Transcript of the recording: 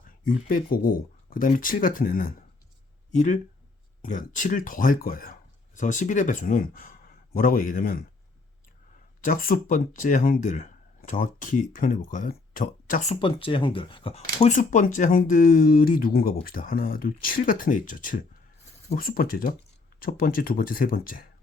1 뺄 거고, 그 다음에 7 같은 애는 1을, 그러니까 7을 더할 거예요. 그래서 11의 배수는 뭐라고 얘기하냐면 짝수 번째 항들, 정확히 표현해 볼까요? 짝수 번째 항들, 그러니까 홀수 번째 항들이 누군가 봅시다. 하나, 둘, 7 같은 애 있죠. 7. 홀수 번째죠. 첫 번째, 두 번째, 세 번째.